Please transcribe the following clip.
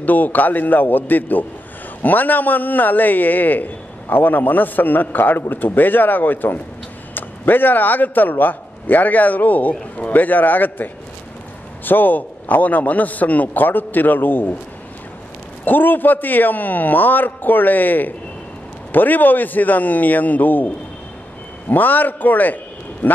ಕಾಲಿಂದ ಒದ್ದಿದ್ದು. ಮನಮನ್ನಲೆಯೇ, ಅವನ ಮನಸ್ಸನ್ನು ಕಾಡ್ಬಿಡ್ತು, ಬೇಜಾರಾಗೋಯ್ತು ಅವನು. ಬೇಜಾರಾಗುತ್ತಲ್ವ ಯಾರಿಗಾದರೂ ಬೇಜಾರಾಗತ್ತೆ. ಸೊ ಅವನ ಮನಸ್ಸನ್ನು ಕಾಡುತ್ತಿರಲು ಕುರುಪತಿಯಂ ಮಾರ್ಕೊಳೆ ಪರಿಭವಿಸಿದನ್ ಎಂದು. ಮಾರ್ಕೊಳೆ.